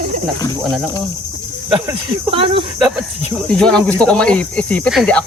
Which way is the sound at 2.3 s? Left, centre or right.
Centre.